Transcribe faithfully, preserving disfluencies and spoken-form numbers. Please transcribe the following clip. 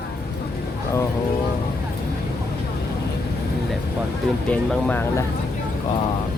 โอ้โห นี่แหละความตื่นเต้นมากๆนะ ก็